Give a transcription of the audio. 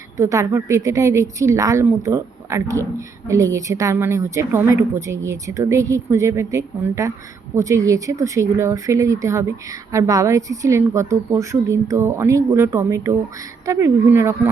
তো তারপর পেতেটাই দেখছি লাল মতো আর কি লেগেছে, তার মানে হচ্ছে টমেটো পচে গিয়েছে। তো দেখি খুঁজে পেতে কোনটা পচে গিয়েছে, তো সেইগুলো আবার ফেলে দিতে হবে। আর বাবা এসেছিলেন গত পরশু দিন, তো অনেকগুলো টমেটো, তারপরে বিভিন্ন রকম।